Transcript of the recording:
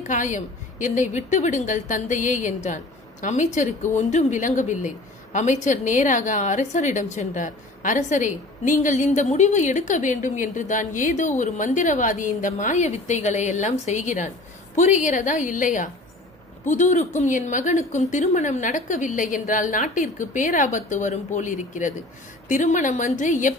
காயம், என்னை விட்டுவிடுங்கள் தந்தையே என்றான். அமைச்சருக்கு ஒன்றும் விளங்கவில்லை. அமைச்சர் நேராக அரசரிடம் சென்றார். அரசரே, நீங்கள் இந்த முடிவு எடுக்க வேண்டும் என்றுதான் ஏதோ ஒரு மந்திரவாதி இந்த மாய வித்தைகளை எல்லாம் செய்கிறான். புரிகிறதா இல்லையா? புதூருக்கும் என் மகனுக்கும் திருமணம் நடக்கவில்லை என்றால் நாட்டிற்கு பேராபத்து வரும் போலிருக்கிறது. திருமணம் அன்று.